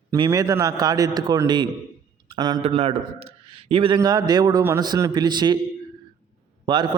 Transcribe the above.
మీ మీద నా కాడి ఎత్తుకోండి అని అంటున్నాడు. ఈ విధంగా దేవుడు మనుషుల్ని పిలిచి వారికి.